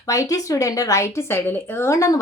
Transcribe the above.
YT സ്റ്റുഡിയോന്റെ right സൈഡിൽ earn എന്ന്